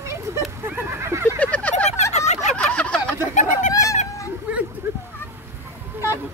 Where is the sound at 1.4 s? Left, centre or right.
Centre.